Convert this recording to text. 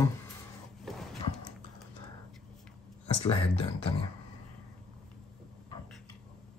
Ezt lehet dönteni.